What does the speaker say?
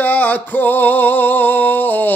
Jako.